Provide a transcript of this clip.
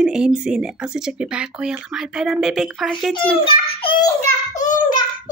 Emziğine azıcık biber koyalım. Alperen bebek fark etmedi.